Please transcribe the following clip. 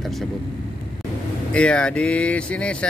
Tersebut. Iya, di sini saya